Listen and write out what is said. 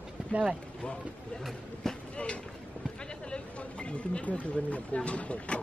Давай.